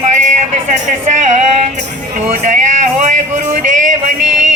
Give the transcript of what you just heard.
મળે અબ સત્સંગ, તો દયા હોય ગુરુદેવની.